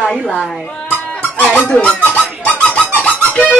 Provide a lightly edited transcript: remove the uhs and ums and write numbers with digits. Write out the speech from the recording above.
You lied. All right, let's do it.